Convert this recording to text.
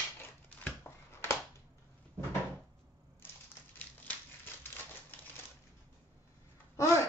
All right,